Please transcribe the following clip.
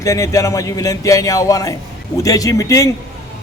नेत्यांना माझी विनंती आहे आणि आव्हान आहे, उद्याची मिटिंग.